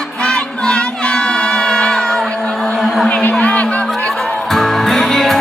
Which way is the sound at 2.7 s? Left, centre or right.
Centre.